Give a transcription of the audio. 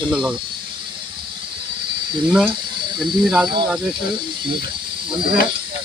എന്നുള്ളത്. ഇന്ന് MB Rajesh മന്ത്രി.